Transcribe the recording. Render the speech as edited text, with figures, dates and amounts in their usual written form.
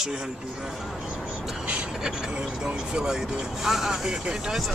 Show you how to do that. Don't even feel like it, do it? It doesn't.